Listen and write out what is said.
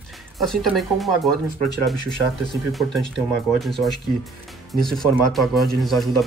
Assim também como uma Godness para tirar bicho chato, é sempre importante ter uma Godness. Eu acho que nesse formato a Godness ajuda